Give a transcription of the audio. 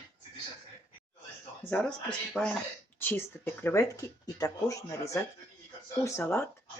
Зараз приступаємо чистити креветки і також нарізати у салат.